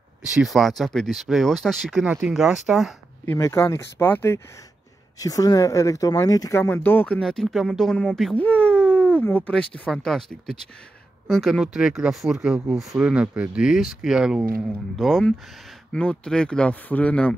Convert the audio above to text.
Și fața pe display-ul ăsta și când ating asta, e mecanic spate și frână electromagnetică amândouă, când ne ating pe amândouă numai un pic, mă oprește fantastic. Deci încă nu trec la furcă cu frână pe disc, iar un domn, nu trec la frână.